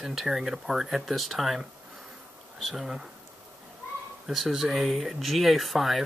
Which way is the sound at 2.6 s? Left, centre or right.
Centre.